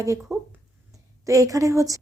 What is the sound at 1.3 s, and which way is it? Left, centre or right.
Speech, right.